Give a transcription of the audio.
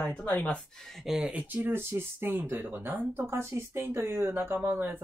となります。エチルシステインというところ、なんとかシステインという仲間のやつ。